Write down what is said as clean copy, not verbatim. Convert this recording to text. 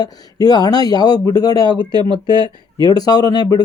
ಈಗ ಹಣ ಯಾವಾಗ ಬಿಡುಗಡೆ ಆಗುತ್ತೆ ಮತ್ತು 2000ನೇ ಬಿಡುಗಡೆ.